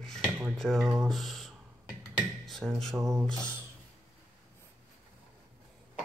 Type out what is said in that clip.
Shower gels, essentials.